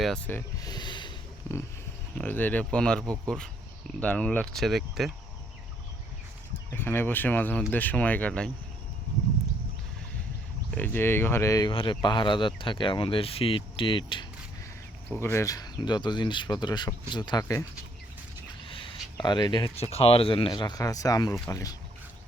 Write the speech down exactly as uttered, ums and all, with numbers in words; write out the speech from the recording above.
আছে। ওই যে এটা পোনার পুকুর, দারুণ লাগছে দেখতে। এখানে বসে মাঝে মধ্যে সময় কাটাই। এই যে এই ঘরে এই ঘরে পাহারাদার থাকে আমাদের, ফিট টিট পুকুরের যত জিনিসপত্র সব কিছু থাকে। আর এটা হচ্ছে খাওয়ার জন্য রাখা আছে আমরুপালি।